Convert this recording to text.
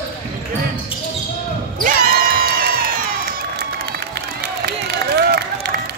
Get in. Yeah!